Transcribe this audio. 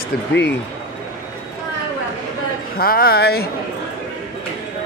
To be. Hi.